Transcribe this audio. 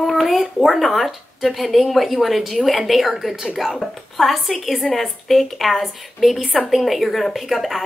On it or not, depending what you want to do, and they are good to go. The plastic isn't as thick as maybe something that you're going to pick up at